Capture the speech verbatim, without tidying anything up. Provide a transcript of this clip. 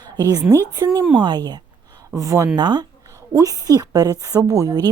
Різниці немає. Вона усіх перед собою.